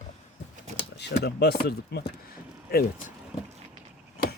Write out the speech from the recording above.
Biraz aşağıdan bastırdık mı? Evet.